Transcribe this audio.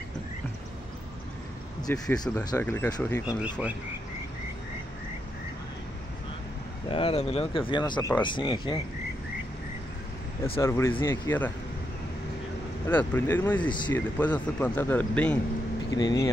Difícil de achar aquele cachorrinho quando ele foi. Cara, eu me lembro que eu via nessa pracinha aqui. Essa arvorezinha aqui era... Aliás, primeiro não existia, depois ela foi plantada, era bem pequenininha.